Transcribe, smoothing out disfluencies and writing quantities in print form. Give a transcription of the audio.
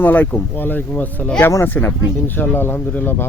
আলাইকুম। ওয়ালাইকুম আসসালাম। কেমন আছেন আপনি? ইনশাআল্লাহ, আলহামদুলিল্লাহ।